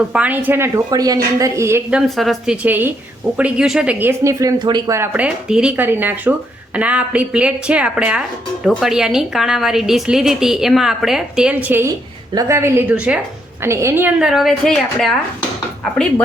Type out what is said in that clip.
પાણી છે ને ઢોકળિયાની અંદર એ એકદમ સરસથી છે એ ઉકળી ગયું છે, તો ગેસની ફ્લેમ થોડીક વાર આપણે ધીરી કરી નાખશું. અને આ આપણી પ્લેટ છે, આપણે આ ઢોકળિયાની કાણાવાળી ડીશ લીધી હતી, એમાં આપણે તેલ છે એ લગાવી લીધું છે. અને એની અંદર હવે છે એ આપણે આ આપણી